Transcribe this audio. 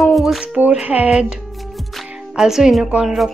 Nose, forehead, also inner corner of